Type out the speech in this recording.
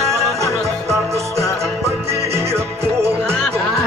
Matapos na ang paghihirap kong ito.